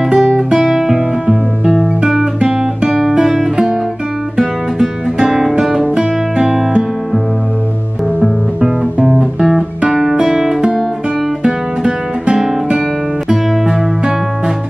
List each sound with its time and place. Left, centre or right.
0.1 s guitar: centre
2.9 s music: centre
8.2 s music: centre
9.2 s guitar: centre
11.4 s music: centre